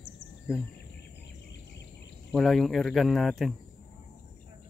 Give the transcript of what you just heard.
Yun. Wala yung airgun natin.